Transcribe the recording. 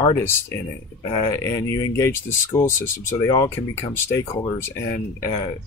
Artists in it, and you engage the school system so they all can become stakeholders and